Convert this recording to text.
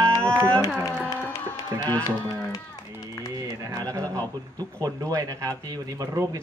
ขอบคุณมากครับ Thank you so much. นี่นะฮะแล้วก็ต้องขอบคุณทุกคนด้วยนะครับ ที่วันนี้มาร่วมกิจ